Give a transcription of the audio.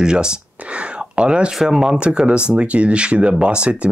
Konuşacağız. Araç ve mantık arasındaki ilişkide bahsettiğimiz